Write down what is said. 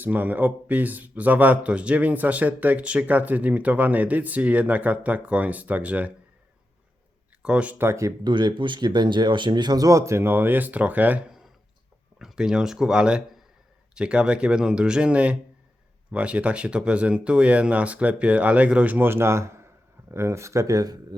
Mamy opis, zawartość 9 saszetek, 3 karty limitowanej edycji i jedna karta coins, także koszt takiej dużej puszki będzie 80 zł. No jest trochę pieniążków, ale ciekawe, jakie będą drużyny. Właśnie tak się to prezentuje na sklepie Allegro już można, w sklepie.